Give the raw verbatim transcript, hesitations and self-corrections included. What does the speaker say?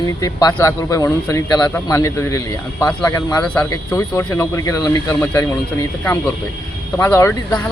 ते पाच लाख रुपये म्हणून सनी त्याला आता मान्यता दिलेली आहे आणि पाच लाखात माझ्यासारखं चोवीस वर्ष नोकरी केलेलं मी कर्मचारी म्हणून सनी इथं काम करतोय, तर माझं ऑलरेडी दहा.